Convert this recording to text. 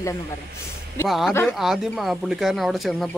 ഇല്ലെന്ന് പറഞ്ഞു. അപ്പൊ ആദ്യം പുള്ളിക്കാരൻ അവിടെ ചെന്നപ്പോൾ.